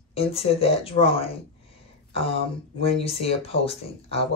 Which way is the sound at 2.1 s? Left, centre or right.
Centre.